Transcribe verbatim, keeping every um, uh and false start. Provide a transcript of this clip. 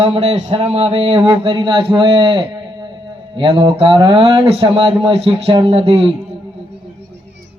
ગામડે શરમ આવે એવું કરી નાખ્યું હે. એનું કારણ સમાજમાં શિક્ષણ નથી.